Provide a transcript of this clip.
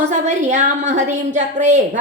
സപര്യാം മഹതീം ചക്രേ.